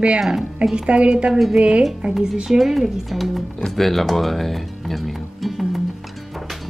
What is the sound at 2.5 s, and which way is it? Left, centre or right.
Speech, right.